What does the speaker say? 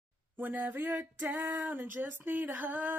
Whenever you're down and just need a hug.